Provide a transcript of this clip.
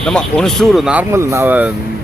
ನಮ್ಮ ಹುಣಸೂರು ನಾರ್ಮಲ್ ನಾವು.